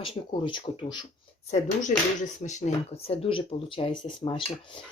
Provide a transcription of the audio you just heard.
Курочку тушу. Це дуже-дуже смачненько, це дуже виходить смачно.